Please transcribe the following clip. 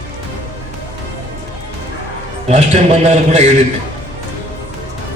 Last time ಬಂದಾಗ ಕೂಡ ಹೇಳಿದ್ದೆ.